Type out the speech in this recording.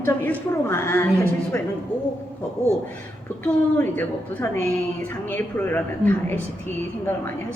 0.1%만 사실 수가 있는 거고 보통 이제 뭐 부산에 상위 1%라면 다 LCT 생각을 많이.